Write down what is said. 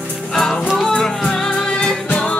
I won't cry, no.